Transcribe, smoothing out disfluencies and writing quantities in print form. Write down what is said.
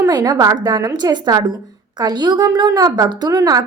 వాగ్దానం చేస్తాడు. కలియుగంలో నా భక్తులు నాకు.